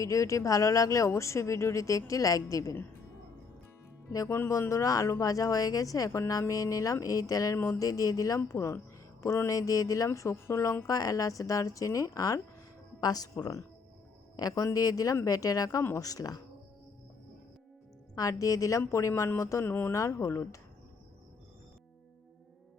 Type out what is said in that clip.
ভিডিওটি ভালো লাগলে অবশ্যই ভিডিওটিতে একটি লাইক দিবেন। দেখুন বন্ধুরা, আলু ভাজা হয়ে গেছে, এখন নামিয়ে নিলাম। এই তেলের মধ্যে দিয়ে দিলাম ফোড়ন। ফোড়নে দিয়ে দিলাম শুকনো লঙ্কা, এলাচ, দারচিনি আর পাঁচফোড়ন। এখন দিয়ে দিলাম বেটে রাখা মশলা আর দিয়ে দিলাম পরিমাণ মতো নুন আর হলুদ।